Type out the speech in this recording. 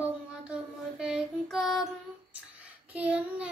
Bông hoa thơm mùi khét cơm khiến.